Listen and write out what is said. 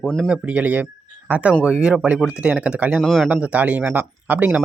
ஒன்றுமே புரியலையே. அத்தை உங்கள் உயிரை பலி கொடுத்துட்டு எனக்கு அந்த கல்யாணமும் வேண்டாம், அந்த தாலியும் வேண்டாம் அப்படிங்கிற.